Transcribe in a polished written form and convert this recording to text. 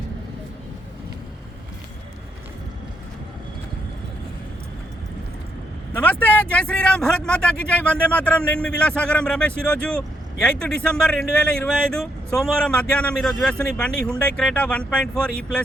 నమస్తే, జై శ్రీరామ్, భరత్ మాతాకి జై, వందే మాతరం. నేను మీ విలాసాగరం రమేష్. ఈరోజు 8 డిసెంబర్ 2025 సోమవారం మధ్యాహ్నం. ఈరోజు వేస్తున్న ఈ బండి Hyundai Creta 1.4 E+.